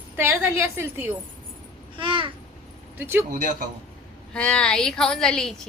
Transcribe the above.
तयार झाली असेल ती हो. तू चुप. उद्या खाऊ. हा, ही खाऊन झाली हिची.